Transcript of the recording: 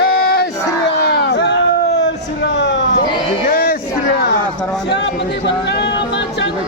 जय श्रीराम, जय श्रीराम. सर्वांना शुभेच्छा.